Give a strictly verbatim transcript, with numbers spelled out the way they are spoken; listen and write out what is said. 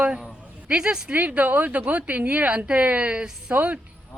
They just leave the all the goat in here until sold.